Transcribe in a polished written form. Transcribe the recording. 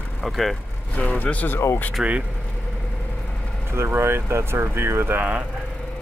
Okay, so this is Oak Street. To the right, that's our view of that.